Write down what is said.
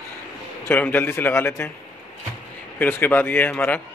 चलो हम जल्दी से लगा लेते हैं। फिर उसके बाद ये है हमारा।